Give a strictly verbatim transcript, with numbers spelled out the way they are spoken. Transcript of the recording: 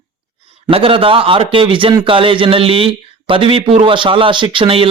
ನಗರದ RK vision ಕಾಲೇಜಿನಲ್ಲಿ ಪದವಿ ಪೂರ್ವ ಶಾಲಾ ಶಿಕ್ಷಣ.